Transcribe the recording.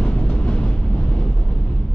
(no speech)